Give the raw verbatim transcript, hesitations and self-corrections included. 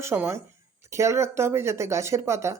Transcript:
সময় খেয়াল রাখতে হবে যাতে গাছের পাতা।